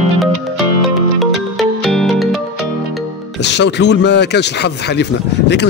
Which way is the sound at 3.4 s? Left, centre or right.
Left.